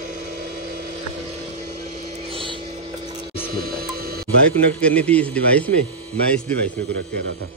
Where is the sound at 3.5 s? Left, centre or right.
Right.